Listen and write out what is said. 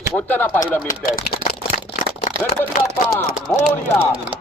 होताना पाहायला मिळत आहेत. गणपती बाप्पा मोरया.